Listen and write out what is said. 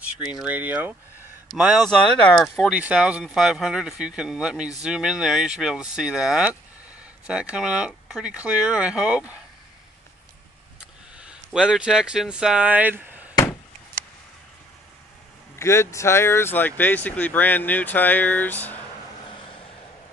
Screen radio. Miles on it are 40,500. If you can let me zoom in there, you should be able to see that. Is that coming out pretty clear, I hope? WeatherTech's inside. Good tires, like basically brand new tires.